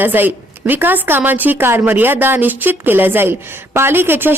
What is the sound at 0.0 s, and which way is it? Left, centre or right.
A woman's voice, right.